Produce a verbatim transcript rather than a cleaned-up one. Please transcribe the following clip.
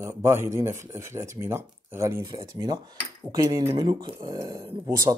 باهظين في الاثمنه، غاليين في الاثمنه، وكاينين الملوك البسطاء.